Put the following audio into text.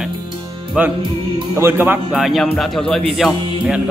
Vâng, cảm ơn các bác và anh em đã theo dõi video. Hẹn.